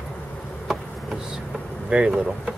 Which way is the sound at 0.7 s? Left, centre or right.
Centre.